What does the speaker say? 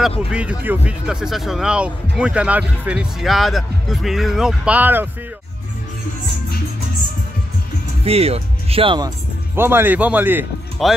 Bora pro vídeo, que o vídeo tá sensacional. Muita nave diferenciada. Os meninos não param, filho. Filho, chama. Vamos ali, vamos ali. Olha.